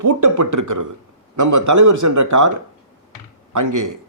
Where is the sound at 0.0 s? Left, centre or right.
Right.